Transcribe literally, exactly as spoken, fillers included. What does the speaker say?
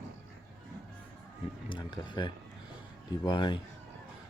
ຮ້ານກາແຟດີວາຍ.